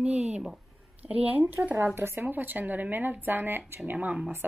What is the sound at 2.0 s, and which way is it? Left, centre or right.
Speech, right.